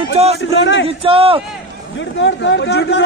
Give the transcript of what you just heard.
खींचो, स्प्रिंट खींचो।